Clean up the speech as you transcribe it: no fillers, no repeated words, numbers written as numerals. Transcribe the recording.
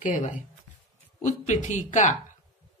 કહેવાય. ઉત્પીઠિકા.